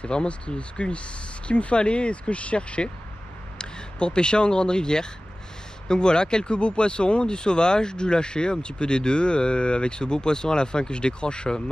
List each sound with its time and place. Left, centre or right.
0.0 s speech: left